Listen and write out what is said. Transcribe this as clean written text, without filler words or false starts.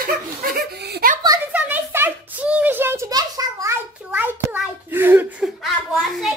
Eu posicionei certinho, gente. Deixa like, like, like, gente. Agora você.